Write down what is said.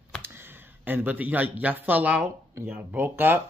And but you know, y'all fell out, y'all broke up.